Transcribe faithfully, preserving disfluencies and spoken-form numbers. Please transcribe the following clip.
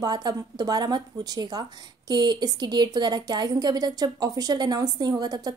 बात अब दोबारा मत पूछिएगा कि इसकी डेट वगैरह क्या है, क्योंकि अभी तक जब ऑफिशियल अनाउंस नहीं होगा तब तक।